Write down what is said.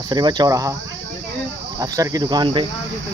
सरेवा चौराहा अफसर की दुकान पे।